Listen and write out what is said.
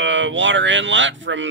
Water inlet from